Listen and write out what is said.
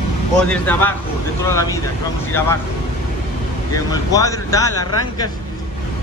O desde abajo, de toda la vida, que vamos a ir abajo. Que en el cuadro tal, arrancas.